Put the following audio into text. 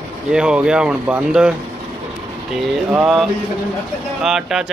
ایہہ ہو گیا ہن بند۔ تے آہ آٹا۔